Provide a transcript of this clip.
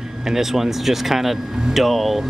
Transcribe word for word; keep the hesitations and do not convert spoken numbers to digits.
And this one's just kind of dull.